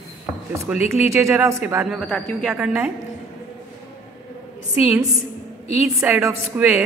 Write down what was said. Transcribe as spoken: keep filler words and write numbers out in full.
तो इसको लिख लीजिए जरा, उसके बाद मैं बताती हूँ क्या करना है। Since each side of square.